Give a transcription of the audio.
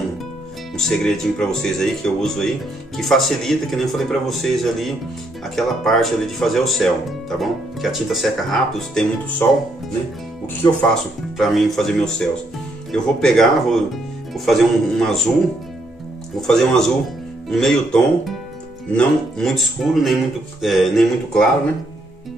Um segredinho para vocês aí que eu uso aí, que facilita, que nem eu falei para vocês ali, aquela parte ali de fazer o céu, tá bom? Que a tinta seca rápido, se tem muito sol, né? O que que eu faço para mim fazer meus céus? Eu vou pegar, vou fazer um azul, vou fazer um azul um meio tom, não muito escuro, nem muito claro, né?